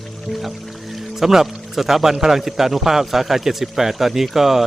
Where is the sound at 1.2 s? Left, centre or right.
Centre.